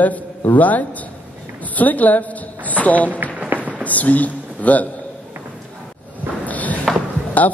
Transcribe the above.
Left, right, flick left, stomp, swivel.